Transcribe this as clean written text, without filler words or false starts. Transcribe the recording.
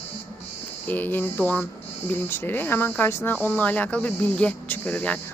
Yeni doğan bilinçleri hemen karşısına onunla alakalı bir bilge çıkarır. Yani.